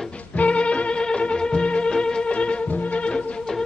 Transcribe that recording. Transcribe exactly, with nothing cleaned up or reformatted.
(no speech)